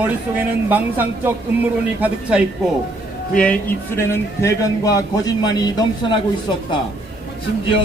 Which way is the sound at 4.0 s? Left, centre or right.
Centre.